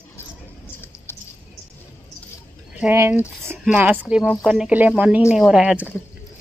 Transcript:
Friends, mask remove करने के लिए मन ही नहीं हो रहा है आजकल।